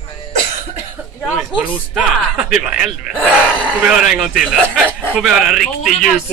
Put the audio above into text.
Oj, har du hosta? Det var helvete. Får vi höra en gång till då? Får vi höra en riktig djup.